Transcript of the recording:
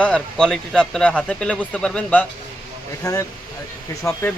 আর কোয়ালিটিটা আপনারা হাতে পেলে বুঝতে পারবেন বা এখানে শপে।